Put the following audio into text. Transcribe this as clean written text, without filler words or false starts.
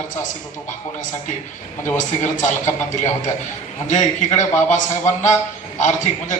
खर्च असेल तर तो भागवण्यासाठी म्हणजे वसतिगृह चालकांना दिल्या होत्या. म्हणजे एकीकडे बाबासाहेबांना आर्थिक म्हणजे.